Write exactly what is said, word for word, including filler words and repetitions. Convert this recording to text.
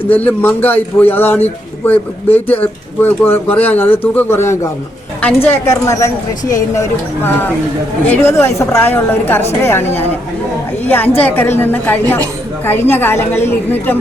നെല്ല് മങ്കായി പോയി. അതാണ് ഈ വെയിറ്റ് കുറയാൻ കാരണം, തൂക്കം കുറയാൻ കാരണം. അഞ്ചേക്കർ നിലം കൃഷി ചെയ്യുന്ന ഒരു ആ, എഴുപത് വയസ്സ് പ്രായമുള്ള ഒരു കർഷകയാണ് ഞാൻ. ഈ അഞ്ചേക്കറിൽ നിന്ന് കഴിഞ്ഞ കഴിഞ്ഞ കാലങ്ങളിൽ ഇരുന്നൂറ്റമ്പത്.